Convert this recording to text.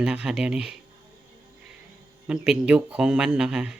แล้วค่ะ เดี๋ยวนี้ มันเป็นยุคของมันแล้วค่ะ